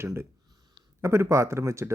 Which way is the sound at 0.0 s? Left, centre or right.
Right.